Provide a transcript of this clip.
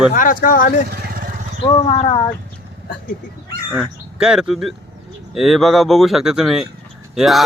महाराज का आले? हो महाराज. काय रे तू? हे बघा, बघू शकता तुम्ही या.